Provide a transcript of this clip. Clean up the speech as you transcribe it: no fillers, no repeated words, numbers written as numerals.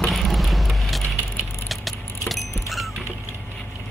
(no speech)